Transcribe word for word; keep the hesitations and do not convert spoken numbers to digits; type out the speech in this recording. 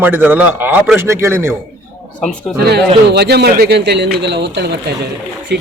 ಮಾಡಿದಾರಲ್ಲ, ಆ ಪ್ರಶ್ನೆ ಕೇಳಿ ನೀವು. ಸಂಸ್ಕೃತಿ. ಇದು ವಜಾ ಮಾಡ್ಬೇಕಂತೇಳಿ ಒಂದುಗೆಲ್ಲ ಒತ್ತಡ ಬರ್ತಾ ಇದ್ದಾರೆ.